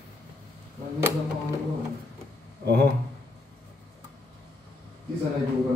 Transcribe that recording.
Megnézem, hány óra van. Aha. 11 óra.